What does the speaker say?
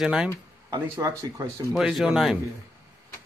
Your name? I need to ask you a question. What is your name?